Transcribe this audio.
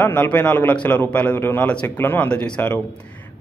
44 లక్షల రూపాయల రుణాల చెక్కులను అందజేశారు.